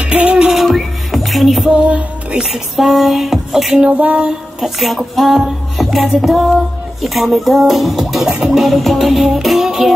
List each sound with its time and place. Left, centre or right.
0.0 s music: centre
0.7 s music: centre
1.7 s music: right
3.9 s a sound: right
4.3 s speech: centre